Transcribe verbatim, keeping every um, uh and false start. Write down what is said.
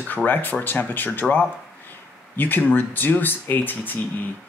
Correct for a temperature drop, you can reduce A T T E.